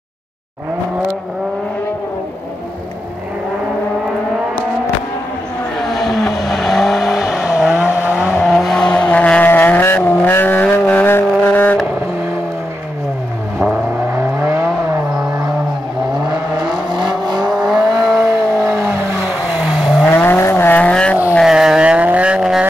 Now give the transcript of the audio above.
(no speech)